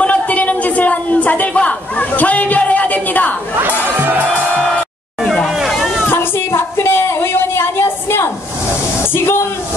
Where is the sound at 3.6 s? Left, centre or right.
Right.